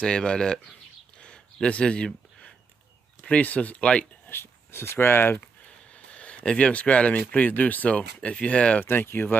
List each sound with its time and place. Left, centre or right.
0.0 s speech: centre
1.2 s a sound: centre
3.3 s speech: left
4.3 s speech: left
5.9 s speech: left
8.8 s speech: left